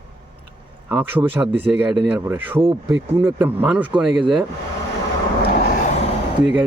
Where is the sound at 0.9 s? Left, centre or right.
Centre.